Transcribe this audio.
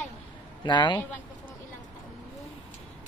Nang? Ewan ko kung ilang taon yun.